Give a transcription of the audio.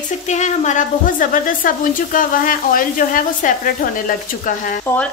देख सकते हैं हमारा बहुत ज़बरदस्त सा भुन चुका हुआ है, ऑयल जो है वो सेपरेट होने लग चुका है। और